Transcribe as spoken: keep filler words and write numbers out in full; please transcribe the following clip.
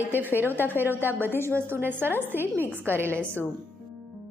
રીતે ફેરવતા ફેરવતા બધી જ વસ્તુને સરસથી મિક્સ કરી લેશું.